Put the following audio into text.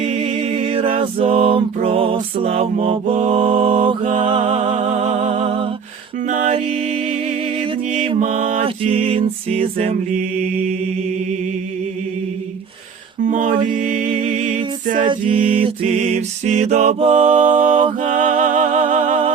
Разом прославмо Бога на рідній матінці землі. Моліться, діти, всі до Бога.